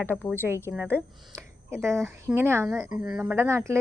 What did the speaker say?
കേട്ടോ പൂ ചെയ്യിക്കുന്നത്. ഇത് ഇങ്ങനെയാണ് നമ്മുടെ നാട്ടിൽ.